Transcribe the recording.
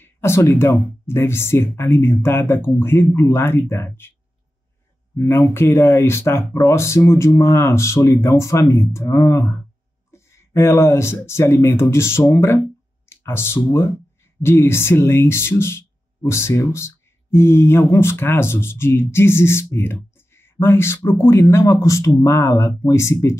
A solidão deve ser alimentada com regularidade. Não queira estar próximo de uma solidão faminta. Elas se alimentam de sombra, a sua, de silêncios, os seus, e, em alguns casos, de desespero. Mas procure não acostumá-la com esse